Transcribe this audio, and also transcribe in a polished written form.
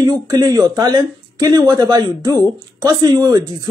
You, killing your talent, killing whatever you do, causing you a.